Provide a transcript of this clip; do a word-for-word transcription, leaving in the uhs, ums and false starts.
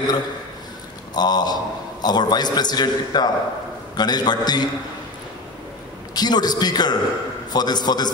Uh, our Vice President I C T A, Ganesh Bhatti, keynote speaker for this for this.